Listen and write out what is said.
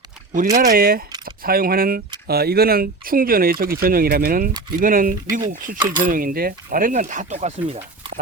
우리나라에 사용하는 이거는 충전 예초기 전용이라면은 이거는 미국 수출 전용인데 다른 건 다 똑같습니다.